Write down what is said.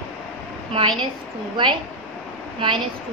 minus 2y minus 2.